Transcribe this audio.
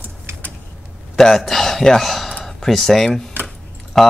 That, yeah, pretty same.